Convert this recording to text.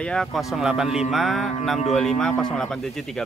Saya 085 625 087 13.